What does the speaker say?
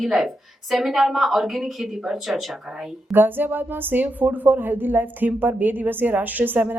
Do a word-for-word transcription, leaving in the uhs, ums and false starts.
Life સેમિનારમાં organic ખેતી પર ચર્ચા કરાઈ. ગાઝિયાબાદમાં Save Food for Healthy Life theme પર બે દિવસીય રાષ્ટ્રીય સેમિનાર.